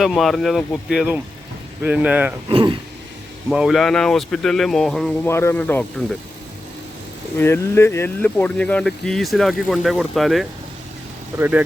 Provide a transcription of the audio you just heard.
മറിഞ്ഞതും കുത്തിയതും. പിന്നെ മൗലാന ഹോസ്പിറ്റലിൽ മോഹൻകുമാർ പറഞ്ഞ ഡോക്ടറുണ്ട്. എല്ല് പൊടിഞ്ഞിക്കാണ്ട് കീസിലാക്കി കൊണ്ടേ കൊടുത്താൽ റെഡിയാക്കി.